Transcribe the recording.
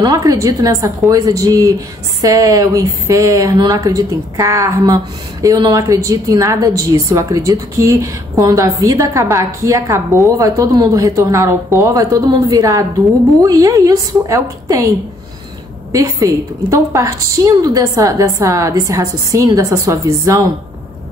Não acredito nessa coisa de céu, inferno, não acredito em karma, eu não acredito em nada disso. Eu acredito que quando a vida acabar aqui, acabou, vai todo mundo retornar ao pó, vai todo mundo virar adubo e é isso, é o que tem. Perfeito. Então, partindo desse raciocínio, dessa sua visão,